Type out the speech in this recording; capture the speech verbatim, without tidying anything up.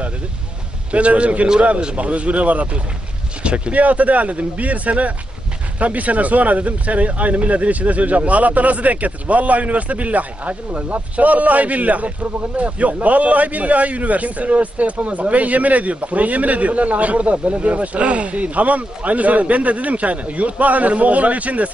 Dedi. Ben de dedim ki Nuri abi dedim, bak Özgür ne var da diyorsun. Çekil. Bir hafta değil dedim. Bir sene, tam bir sene sonra dedim seni aynı milletin içinde söyleyeceğim. Allah da nasıl denk getirir? Vallahi üniversite billahi. Hacım lan laf çarpıtmayın şimdi, Vallahi billahi. burada propaganda yapmayın. Yok Laf çarpıtmayın. vallahi billahi üniversite. Kimse üniversite yapamaz. Bak ben yemin ediyorum bak ben yemin ediyorum. Bilen ha burada belediye başkanı değil. Tamam aynı söyle. Ben de dedim ki aynı. Yurt Bakın dedim okulun içinde.